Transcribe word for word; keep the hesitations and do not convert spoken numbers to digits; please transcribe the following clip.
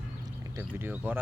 একটা ভিডিও করা।